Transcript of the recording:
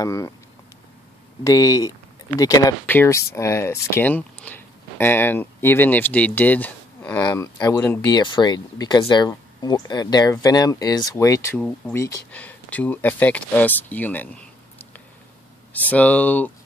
They cannot pierce skin, and even if they did, I wouldn't be afraid because their venom is way too weak to affect us human. So.